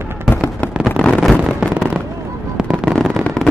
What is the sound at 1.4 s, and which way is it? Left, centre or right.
Fireworks, centre.